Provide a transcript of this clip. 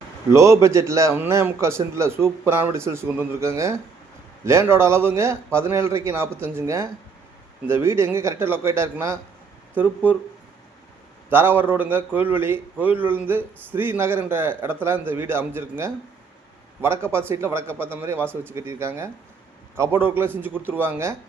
Low பட்ஜெட்டில் 1.75 சென்ட்டில் சூப்பரான வீடு சேல்ஸ் கொண்டு வந்திருக்காங்க. லேண்டோட அளவுங்க 17.5க்கு 45ங்க. இந்த வீடு எங்கே கரெக்டாக லொக்கேட்டாக இருக்குன்னா திருப்பூர் தாராபுரம் ரோடுங்க, கோயில்வழிலேருந்து ஸ்ரீநகர் என்ற இடத்துல இந்த வீடு அமைஞ்சிருக்குங்க. வடக்க பார்த்த சைட்டில் வடக்க பார்த்த மாதிரி வாசல் வச்சு கட்டியிருக்காங்க. கபோர்டு ஒர்க்கெலாம் செஞ்சு கொடுத்துருவாங்க.